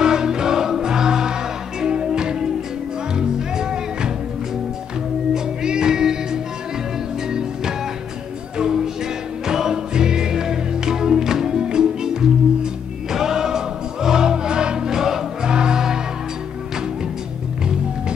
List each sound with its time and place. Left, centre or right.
0.0 s music: centre
5.3 s music: centre